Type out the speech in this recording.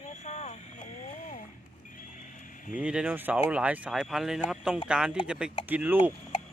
เลยค่ะโอ้ มีไดโนเสาร์หลายสายพันธุ์เลยนะครับ ต้องการที่จะไปกินลูก